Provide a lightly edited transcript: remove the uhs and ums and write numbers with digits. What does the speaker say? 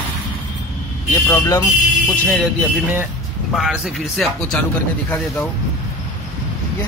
ये प्रॉब्लम कुछ नहीं रहती। अभी मैं बाहर से फिर से आपको चालू करके दिखा देता हूँ, ठीक है।